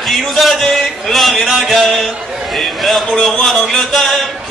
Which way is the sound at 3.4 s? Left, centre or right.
Centre.